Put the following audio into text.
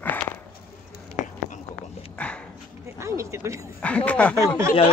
会いに来てくれる。いや。